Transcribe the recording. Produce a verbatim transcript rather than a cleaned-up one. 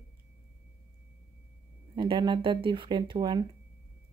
And another different one.